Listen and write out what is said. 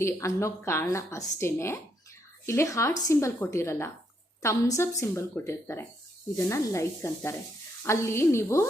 ಅನ್ನೋ ಕಾರಣ ಅಷ್ಟೇ. ಇಲ್ಲಿ heart symbol ಕೊಟ್ಟಿರಲ್ಲ, thumbs up symbol ಕೊಟ್ಟಿರ್ತಾರೆ. ಇದನ್ನು ಲೈಕ್ ಅಂತಾರೆ. ಅಲ್ಲಿ ನೀವು.